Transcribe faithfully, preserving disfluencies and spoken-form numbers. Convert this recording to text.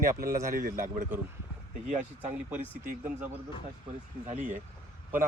आपल्याला झालेली आहे लागवड करून. तर ही अशी चांगली परिस्थिती, एकदम जबरदस्त अशी परिस्थिती झाली आहे. पण.